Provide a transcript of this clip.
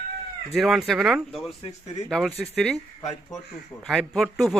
0171 663 663 5424। 5424।